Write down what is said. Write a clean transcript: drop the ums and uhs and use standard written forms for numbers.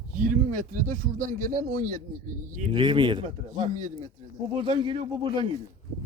20 metrede şuradan gelen 17 27. Metre. Bak. 27 metrede. Bu buradan geliyor, bu buradan geliyor.